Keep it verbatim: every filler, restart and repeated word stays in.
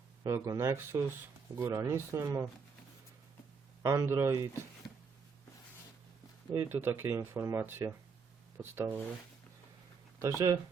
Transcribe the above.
Logo Nexus, góra nic nie ma. Android. I tu takie informacje podstawowe. Także.